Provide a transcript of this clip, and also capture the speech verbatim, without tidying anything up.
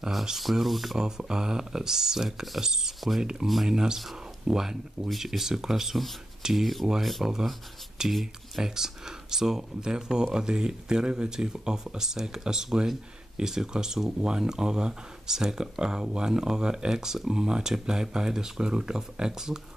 uh, square root of uh, sec squared minus one, which is equal to dy over dx. So therefore uh, the derivative of sec squared is equal to one over sec uh, one over x multiplied by the square root of x.